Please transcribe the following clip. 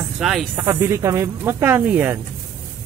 Size. Nakabili kami. Magkano yan?